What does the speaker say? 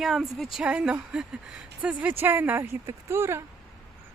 Звичайно, це звичайна архітектура.